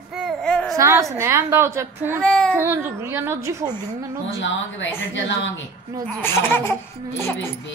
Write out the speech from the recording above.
सांस नहीं आंदा हो चाहे फोन, फोन जो या नोजी फोड़ दूंगी मैं, नोजी। फोन लावांगे भाई, डट जा, लावांगे। नोजी, लावांगे। ए बेबे।